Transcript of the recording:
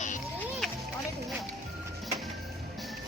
อ๋อได้ถุงเหรอ